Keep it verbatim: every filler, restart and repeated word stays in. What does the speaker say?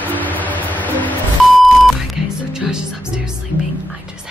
Alright guys, so Josh is upstairs sleeping. I just